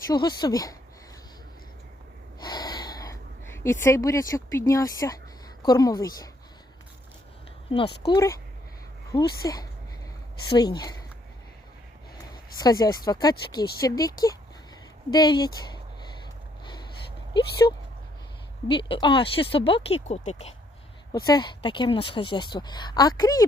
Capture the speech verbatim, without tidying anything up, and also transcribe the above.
Чого собі. І цей бурячок піднявся кормовий. У нас кури, гуси, свині. З хазяйства качки ще дикі, дев'ять. І все. А, ще собаки і котики. Оце таке в нас хазяйство. А кріп.